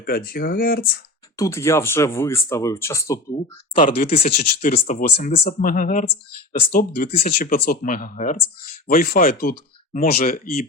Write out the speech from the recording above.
5 ГГц. Тут я вже виставив частоту старт 2480 МГц, стоп 2500 МГц. Wi-Fi тут може і